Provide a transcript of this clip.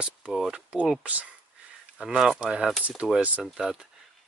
Board bulbs, and now I have situation that